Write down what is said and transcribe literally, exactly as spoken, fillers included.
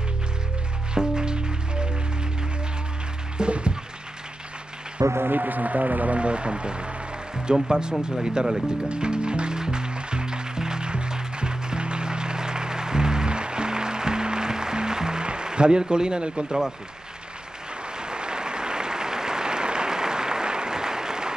Para mí presentar a la banda de Juan Pérez. John Parsons en la guitarra eléctrica. Javier Colina en el contrabajo.